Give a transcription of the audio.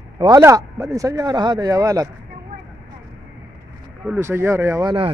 ولا بعدين سيارة هذا يا ولد، كله سيارة يا ولد.